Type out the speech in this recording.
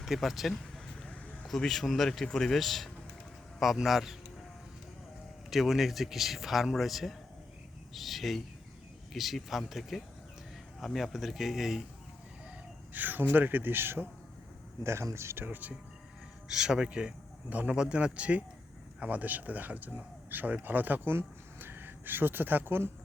দেখতে পাচ্ছেন খুবই সুন্দর একটি পরিবেশ। পাবনার টেবুনিয়া যে কৃষি ফার্ম রয়েছে, সেই কৃষি ফার্ম থেকে আমি আপনাদেরকে এই সুন্দর একটি দৃশ্য দেখানোর চেষ্টা করছি। সবাইকে ধন্যবাদ জানাচ্ছি আমাদের সাথে দেখার জন্য। সবাই ভালো থাকুন, সুস্থ থাকুন।